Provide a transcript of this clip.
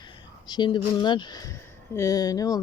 Şimdi bunlar ne oluyor?